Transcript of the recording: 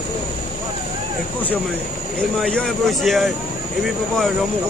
Escúchame, el mayor es policía y mi papá somos.